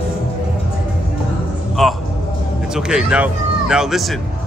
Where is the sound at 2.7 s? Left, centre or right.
Centre.